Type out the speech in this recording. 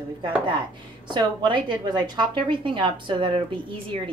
We've got that. So what I did was I chopped everything up so that it'll be easier to